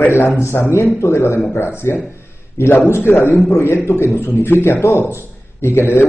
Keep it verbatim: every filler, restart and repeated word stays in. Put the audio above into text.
Relanzamiento de la democracia y la búsqueda de un proyecto que nos unifique a todos y que le dé